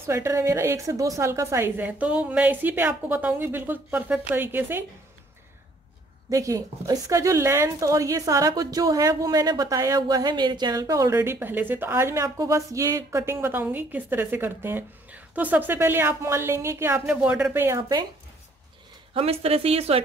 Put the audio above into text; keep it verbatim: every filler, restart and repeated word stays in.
Sweater है मेरा एक से दो साल का साइज है, तो मैं इसी पे आपको बताऊंगी बिल्कुल परफेक्ट तरीके से। देखिए इसका जो लेंथ और ये सारा कुछ जो है वो मैंने बताया हुआ है मेरे चैनल पे ऑलरेडी पहले से, तो आज मैं आपको बस ये कटिंग बताऊंगी किस तरह से करते हैं। तो सबसे पहले आप मान लेंगे कि आपने बॉर्डर पे यहाँ पे हम इस तरह से ये स्वेटर।